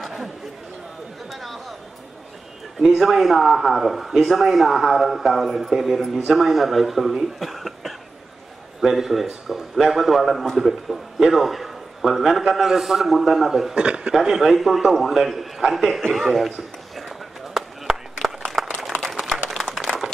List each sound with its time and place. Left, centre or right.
0.0 s chatter: centre
1.3 s chatter: centre
3.0 s a man's voice: centre
13.7 s a man's voice: right
14.4 s a man's voice: centre
17.6 s a sound: centre
19.5 s applause: centre